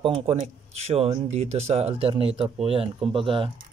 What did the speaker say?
Pong connection dito sa alternator po yan. Kumbaga,